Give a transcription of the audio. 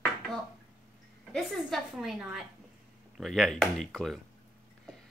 Well, this is definitely not. Well, yeah, you can eat glue.